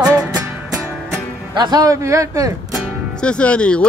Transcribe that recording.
Ya saben, mi gente. 谢谢你。